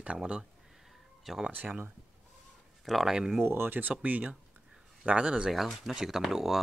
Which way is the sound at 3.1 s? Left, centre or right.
Centre.